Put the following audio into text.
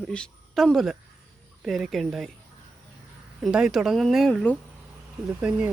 ഇഷ്ടം പോലെ പേരയ്ക്ക ഉണ്ടായി തുടങ്ങുന്നേ ഉള്ളൂ. ഇതിപ്പോൾ ഇനി.